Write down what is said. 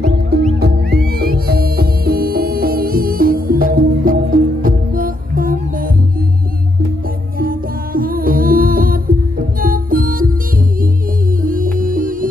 Mbok tambahi kenyataan ngapoti.